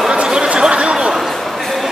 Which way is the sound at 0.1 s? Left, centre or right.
Right.